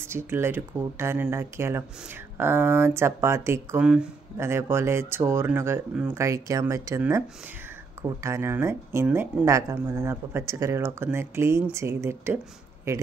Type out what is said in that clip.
ടേസ്റ്റിട്ടുള്ളൊരു കൂട്ടാനുണ്ടാക്കിയാലോ. ചപ്പാത്തിക്കും അതേപോലെ ചോറിനൊക്കെ കഴിക്കാൻ പറ്റുന്ന കൂട്ടാനാണ് ഇന്ന് ഉണ്ടാക്കാൻ പോകുന്നത്. അപ്പോൾ പച്ചക്കറികളൊക്കെ ഒന്ന് ക്ലീൻ ചെയ്തിട്ട്.